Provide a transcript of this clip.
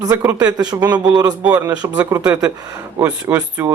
Закрутити, щоб воно було розборне, щоб закрутити ось цю.